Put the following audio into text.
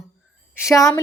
Shamil.